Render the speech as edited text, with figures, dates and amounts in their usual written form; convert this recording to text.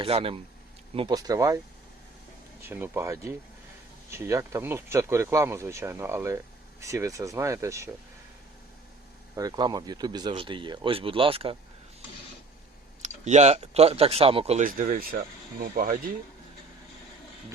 Глянемо "Ну постривай", чи "Ну погоди", чи як там. Ну, спочатку рекламу, звичайно, але всі ви це знаєте, що реклама в Ютубі завжди є. Ось, будь ласка. Я так само колись дивився "Ну погоди".